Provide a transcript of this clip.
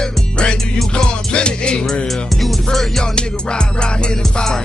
Brand new, you going plenty in. Real. You the first young nigga ride here in the five.